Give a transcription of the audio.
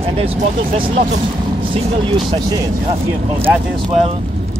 And there's bottles, there's lots of single-use sachets. You have here Colgate as well.